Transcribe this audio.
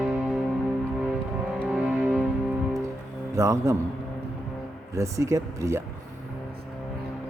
Ragam Rasika Priya.